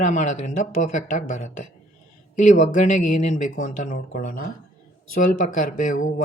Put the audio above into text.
ಮಾಡೋದ್ರಿಂದ ಪರ್ಫೆಕ್ಟಾಗಿ ಬರುತ್ತೆ. ಇಲ್ಲಿ ಒಗ್ಗರಣೆಗೆ ಏನೇನು ಬೇಕು ಅಂತ ನೋಡ್ಕೊಳ್ಳೋಣ. ಸ್ವಲ್ಪ ಕರಿಬೇವು.